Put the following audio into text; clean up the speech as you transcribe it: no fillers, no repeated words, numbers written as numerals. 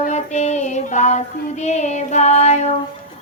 ভগবতে বাসুদেবায়।